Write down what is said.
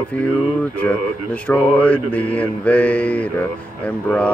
Future, destroyed the invader, and brought.